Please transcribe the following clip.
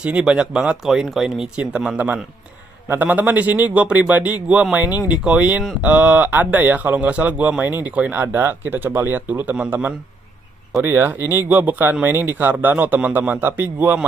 Sini banyak banget koin-koin micin teman-teman. Nah teman-teman, di sini gue pribadi gue mining di koin ada ya, kalau nggak salah gue mining di koin ada. Kita coba lihat dulu teman-teman. Sorry ya, ini gue bukan mining di Cardano teman-teman, tapi gue